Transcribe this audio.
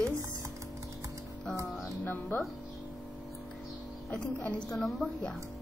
Is number. I think n is the number, yeah.